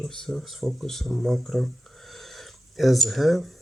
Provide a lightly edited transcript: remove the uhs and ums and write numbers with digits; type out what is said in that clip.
Все з фокусом макро SG.